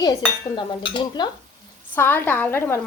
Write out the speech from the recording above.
వేసేసుకుందామండి. దీంట్లో salt already మనం.